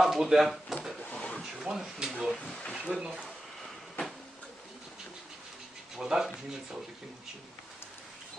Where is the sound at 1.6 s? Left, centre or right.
Centre.